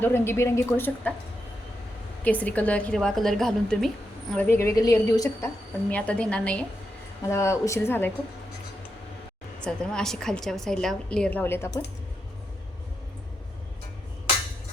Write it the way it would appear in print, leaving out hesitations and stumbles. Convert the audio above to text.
रंगीबिरंगी करू शकता. केसरी कलर, हिरवा कलर घालून तुम्ही वेगळे वेगळे लेअर देऊ शकता, पण मी आता देणार नाही आहे, मला उशीर झाला आहे खूप. चला तर मग अशी खालच्या साईडला लेअर लावलेत आपण.